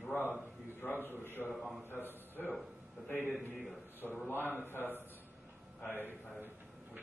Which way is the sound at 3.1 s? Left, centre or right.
Left.